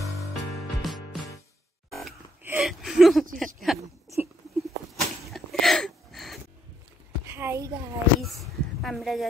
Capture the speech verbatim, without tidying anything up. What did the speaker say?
Hi guys, আমরা।